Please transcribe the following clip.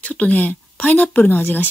ちょっとね、パイナップルの味がし